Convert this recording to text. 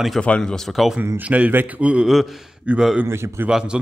Panik verfallen und was verkaufen, schnell weg, über irgendwelche privaten